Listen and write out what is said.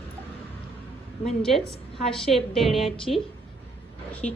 म्हणजेच हा शेप देण्याची ही.